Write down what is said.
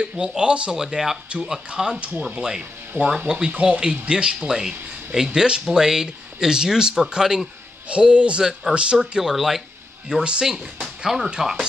It will also adapt to a contour blade, or what we call a dish blade. A dish blade is used for cutting holes that are circular, like your sink, countertops.